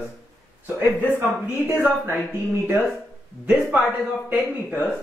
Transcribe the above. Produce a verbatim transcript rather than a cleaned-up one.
So if this complete is of nineteen meters, this part is of ten meters.